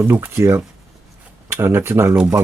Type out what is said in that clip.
Продукція Національного банку.